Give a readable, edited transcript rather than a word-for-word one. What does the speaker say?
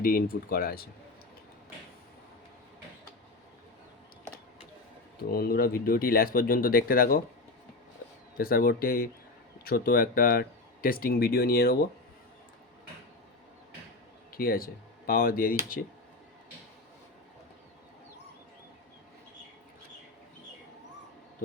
Input করা আছে। তো বন্ধুরা, ভিডিওটি লাস্ট পর্যন্ত দেখতে থাকো। প্রেসার বোর্ডটি ছোট একটা টেস্টিং ভিডিও নিয়ে নেবো, ঠিক আছে। পাওয়ার দিয়ে দিচ্ছি। তো।